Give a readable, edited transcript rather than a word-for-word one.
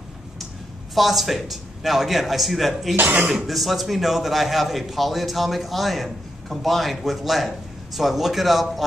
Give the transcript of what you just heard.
Phosphate. Now again, I see that 8 ending. This lets me know that I have a polyatomic ion combined with lead. So I look it up.